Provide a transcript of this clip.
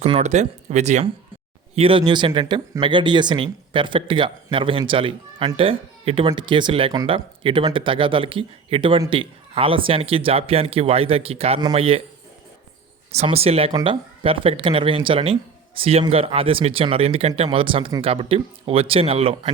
కున్నోడితే విజయం. ఈరోజు న్యూస్ ఏంటంటే మెగా డిఎస్సిని పెర్ఫెక్ట్గా నిర్వహించాలి. అంటే ఎటువంటి కేసులు లేకుండా, ఎటువంటి తగాదాలకి, ఎటువంటి ఆలస్యానికి, జాప్యానికి, వాయిదాకి కారణమయ్యే సమస్య లేకుండా పెర్ఫెక్ట్గా నిర్వహించాలని సీఎం గారు ఆదేశం ఇచ్చి ఉన్నారు. ఎందుకంటే మొదటి సంతకం కాబట్టి వచ్చే నెలలో.